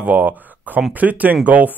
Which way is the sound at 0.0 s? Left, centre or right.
Right.